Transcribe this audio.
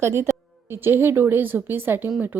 कधी तिचेही डोळे झोपीसाठी मिटू.